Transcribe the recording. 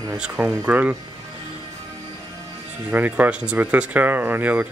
Nice chrome grille. So if you have any questions about this car or any other